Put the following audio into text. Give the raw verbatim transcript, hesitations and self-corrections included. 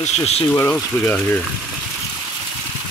Let's just see what else we got here.